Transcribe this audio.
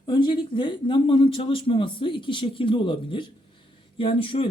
Öncelikle lambanın çalışmaması iki şekilde olabilir. Yani şöyle.